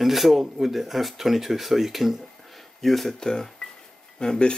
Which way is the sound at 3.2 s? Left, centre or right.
Centre.